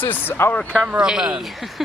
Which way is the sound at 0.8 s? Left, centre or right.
Centre.